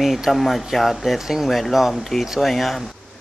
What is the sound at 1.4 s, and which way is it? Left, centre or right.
Speech, centre.